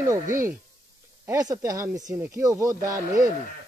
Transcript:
Novinho, essa terramicina aqui eu vou dar nele.